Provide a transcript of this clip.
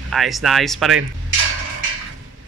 Ayos na ayos pa rin.